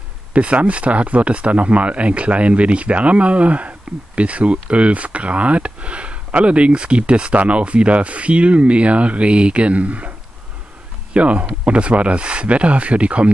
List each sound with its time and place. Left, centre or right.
0.3 s speech: right
11.1 s speech: right